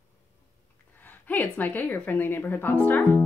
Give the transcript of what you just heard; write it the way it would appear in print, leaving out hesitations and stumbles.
Hey, it's Micah, your friendly neighborhood pop star.